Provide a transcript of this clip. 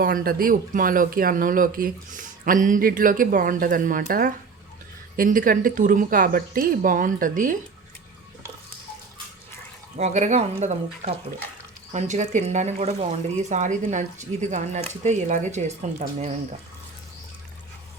బాగుంటుంది. ఉప్మాలోకి, అన్నంలోకి, అన్నిటిలోకి బాగుంటుంది అనమాట. ఎందుకంటే తురుము కాబట్టి బాగుంటుంది, ఒగరగా ఉండదు ముక్క. అప్పుడు మంచిగా తినడానికి కూడా బాగుంటుంది. ఈసారి ఇది కానీ నచ్చితే ఇలాగే చేసుకుంటాం మేము ఇంకా.